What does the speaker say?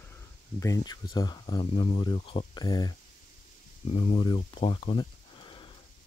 Bench with a memorial plaque on it.